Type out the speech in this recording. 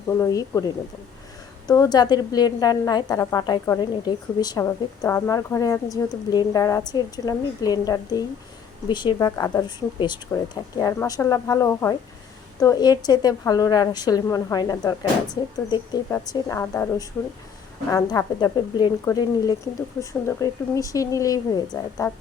সবগুলোই করে নেব। তো যাদের ব্লেন্ডার নাই তারা পাটাই করেন, এটাই খুবই স্বাভাবিক। তো আমার ঘরে যেহেতু ব্লেন্ডার আছে, এর জন্য আমি ব্লেন্ডার দিয়েই বেশিরভাগ আদা রসুন পেস্ট করে থাকি, আর মাশাআল্লাহ ভালো হয়। তো এর চাইতে ভালোর আর আসলে মনে হয় না দরকার আছে। তো দেখতেই পাচ্ছেন আদা রসুন ধাপে ধাপে ব্লেন্ড করে নিলে কিন্তু খুব সুন্দর করে একটু মিশিয়ে নিলেই হয়ে যায়।